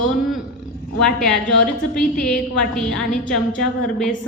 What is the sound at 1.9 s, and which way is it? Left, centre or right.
A woman's voice, centre.